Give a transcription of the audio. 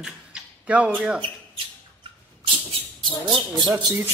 क्या हो गया? अरे इधर पीस।